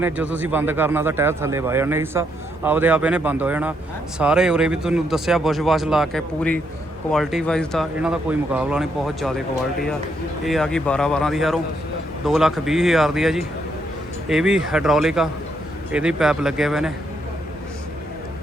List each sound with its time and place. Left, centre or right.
0.0 s a man's voice: centre
10.4 s speech: centre